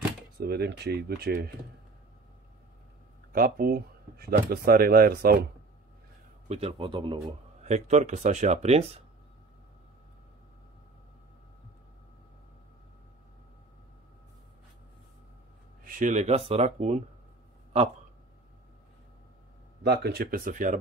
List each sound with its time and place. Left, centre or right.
0.4 s speech: right
3.3 s speech: right
6.5 s speech: right
15.8 s speech: right
19.8 s speech: right